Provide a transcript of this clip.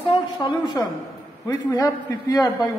Salt solution which we have prepared by